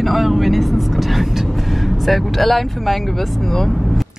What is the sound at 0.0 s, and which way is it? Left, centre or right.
Speech, centre.